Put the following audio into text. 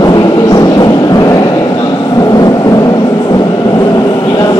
各駅停車にお乗り換えができます。2番。